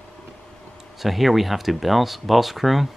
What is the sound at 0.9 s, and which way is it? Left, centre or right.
Speech, centre.